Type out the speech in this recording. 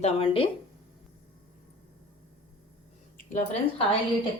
ఇలా friends, oil heat.